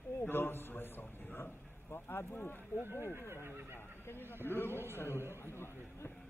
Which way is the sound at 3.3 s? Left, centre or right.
Right.